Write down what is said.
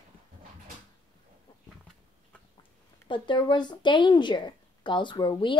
But there was danger. Gulls were